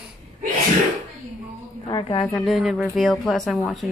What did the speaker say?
Alright guys, I'm doing a reveal, plus I'm watching.